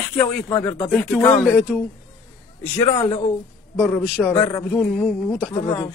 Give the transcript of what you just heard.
بيحكي أوقات ما بيرضى بيحكي. انتوا وين لقيتوه؟ الجيران لقوه برا بالشارع، برا بدون مو تحت الردم.